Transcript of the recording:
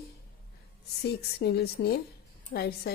6 needles নিয়ে right side.